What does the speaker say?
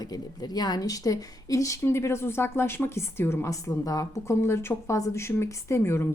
Gelebilir. Yani işte ilişkimde biraz uzaklaşmak istiyorum aslında. Bu konuları çok fazla düşünmek istemiyorum.